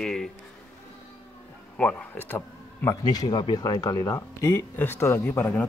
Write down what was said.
Y bueno, esta magnífica pieza de calidad. Y esto de aquí para que no